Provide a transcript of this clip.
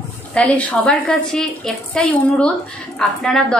তাহলে সবার কাছে একটাই অনুরোধ, আপনারা।